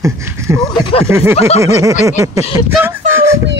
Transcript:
Oh my God, don't follow me.